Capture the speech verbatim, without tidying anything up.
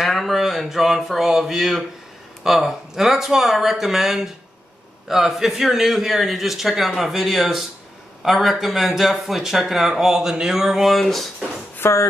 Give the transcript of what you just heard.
Camera and drawing for all of you. Uh, and that's why I recommend, uh, if, if you're new here and you're just checking out my videos, I recommend definitely checking out all the newer ones first.